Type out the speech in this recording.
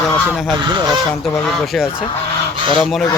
চীনা হাঁসগুলো ওরা শান্তভাবে বসে আছে। ওরা মনে।